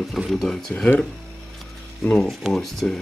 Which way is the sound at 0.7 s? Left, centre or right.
Centre.